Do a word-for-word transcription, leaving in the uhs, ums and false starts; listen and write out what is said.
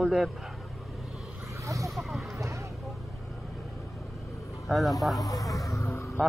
Ulit. Alam pa.